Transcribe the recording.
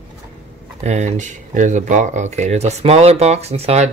And there's a box. Okay, there's a smaller box inside.